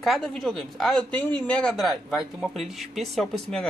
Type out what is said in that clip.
Cada videogame. Ah, eu tenho um Mega Drive. Vai ter uma playlist especial para esse Mega.